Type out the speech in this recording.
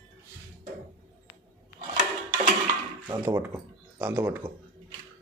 దాంతో పట్టుకో, దాంతో పట్టుకో.